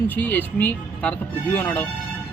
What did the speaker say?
నుంచి యష్మి, తర్వాత పృథ్వీ ఉన్నాడు.